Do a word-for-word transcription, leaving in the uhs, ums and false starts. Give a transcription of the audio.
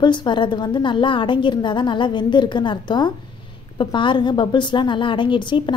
Bubbles வர்றது வந்து நல்லா அடங்கியிருந்தால் தான் நல்லா வெந்திருக்குன்னு அர்த்தம். இப்போ பாருங்கள், பபுள்ஸ்லாம் நல்லா அடங்கிடுச்சு. இப்போ.